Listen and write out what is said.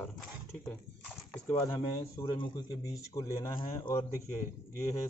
ठीक है। इसके बाद हमें सूरजमुखी के बीज को लेना है और देखिए ये है।